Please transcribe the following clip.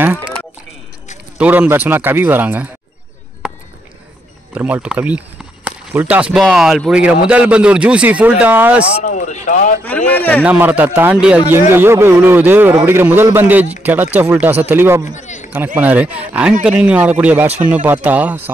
2 down பேட்ஸ்மேனாக கவி வராங்க. Perumal to Kavi. Full toss ball பிடிக்கிற முதல் பந்து ஒரு juicy full toss. தென்னை மரத்தை தாண்டி அது எங்கேயோ போய் விழுவுது. ஒரு பிடிக்கிற முதல் பந்தே கிடைச்ச ஃபுல் டாஸை தெளிவாக கனெக்ட் பண்ணார். ஆங்கரிங் ஆடக்கூடிய பேட்ஸ்மேன் பார்த்தா.